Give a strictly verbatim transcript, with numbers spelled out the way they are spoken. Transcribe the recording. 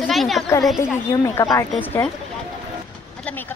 Makeup कर रहे थे क्योंकि वो मेकअप आर्टिस्ट है। मतलब मेकअप।